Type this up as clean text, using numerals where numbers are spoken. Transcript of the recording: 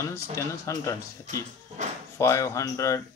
Ones, tens, hundreds. ییٚتی 500۔